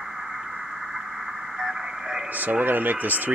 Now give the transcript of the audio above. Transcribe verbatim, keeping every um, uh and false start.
So we're gonna make this three.